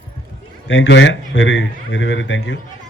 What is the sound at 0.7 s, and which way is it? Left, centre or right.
A man's voice, left.